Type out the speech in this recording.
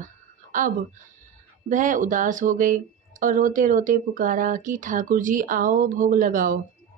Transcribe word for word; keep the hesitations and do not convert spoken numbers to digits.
अब वह उदास हो गए और रोते रोते पुकारा कि ठाकुर जी आओ, भोग लगाओ।